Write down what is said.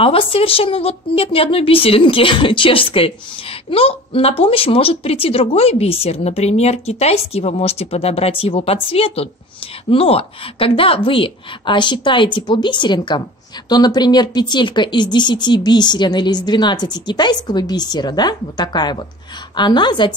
А у вас совершенно вот нет ни одной бисеринки чешской. Ну, на помощь может прийти другой бисер, например, китайский, вы можете подобрать его по цвету. Но когда вы считаете по бисеринкам, то, например, петелька из 10 бисерин или из 12 китайского бисера, да, вот такая вот, она